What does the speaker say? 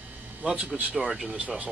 Lots of good storage in this vessel.